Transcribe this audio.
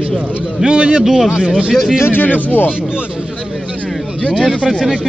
У нього є дозвіл офіційний. Где телефон? Где Ось працівник.